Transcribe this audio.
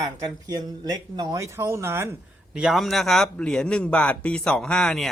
างกันเพียงเล็กน้อยเท่านั้น ย้ำนะครับ เหรียญ1 บาทปี 25เนี่ย